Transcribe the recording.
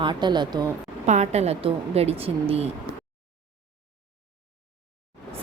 ఆటలతో, పాటలతో గడిచింది.